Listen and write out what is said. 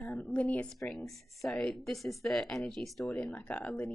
Linear springs. So this is the energy stored in like a linear